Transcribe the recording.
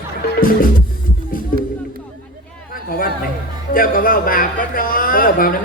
ทางเขาวัดไหม เจ้าก็เว่าบาปก็เนาะ เขาบอกบาป.